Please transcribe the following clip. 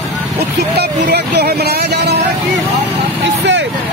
उत्सुकता पूर्वक जो है मनाया जा रहा है कि इससे।